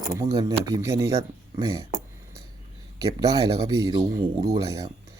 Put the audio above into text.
หลวงพ่อเงินเนี่ยพิมพ์แค่นี้ก็แม่ เก็บได้แล้วครับพี่ดูหูดูอะไรครับ